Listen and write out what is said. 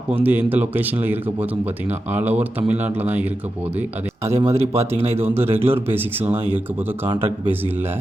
வந்து எந்த லொக்கேஷனில் இருக்க போதுன்னு பார்த்தீங்கன்னா ஆல் ஓவர் தமிழ்நாட்டில் தான் இருக்க போகுது. அதே மாதிரி பார்த்தீங்கன்னா இது வந்து ரெகுலர் பேசிக்ஸ்லாம் இருக்க போது, கான்ட்ராக்ட் பேஸ் இல்லை.